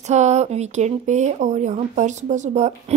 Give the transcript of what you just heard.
था वीकेंड पे और यहाँ पर सुबह सुबह।